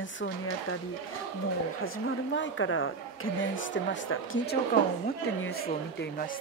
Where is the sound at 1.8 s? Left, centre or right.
Left.